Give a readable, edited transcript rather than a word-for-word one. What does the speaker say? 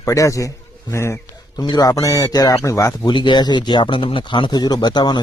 પડ્યા છે. ને તો મિત્રો, આપણે અત્યારે આપણી વાત ભૂલી ગયા છે કે જે આપણે તમને ખાણ ખજૂરો બતાવવાનો.